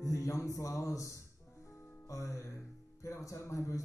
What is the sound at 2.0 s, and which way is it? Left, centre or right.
Speech, left.